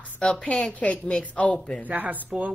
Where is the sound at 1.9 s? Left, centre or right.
Right.